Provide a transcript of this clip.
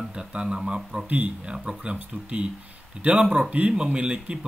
Data nama prodi ya, program studi. Di dalam prodi memiliki